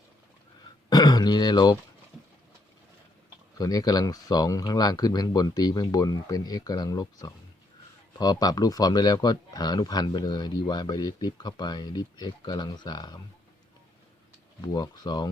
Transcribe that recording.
นี่ได้ลบ ส่วน x กำลังสองข้างล่างขึ้นไปข้างบนตีไปข้างบนเป็น x กำลังลบสอง พอปรับรูปฟอร์มได้แล้วก็หาอนุพันธ์ไปเลย dy by dx diff เข้าไป diff x กำลังสาม บวก